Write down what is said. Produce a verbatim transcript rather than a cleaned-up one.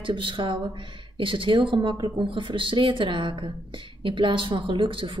Te beschouwen, is het heel gemakkelijk om gefrustreerd te raken, in plaats van geluk te voelen.